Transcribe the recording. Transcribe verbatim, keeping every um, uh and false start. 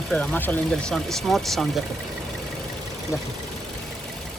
Marshall angel sound, smooth sound. দেখেন দেখেন।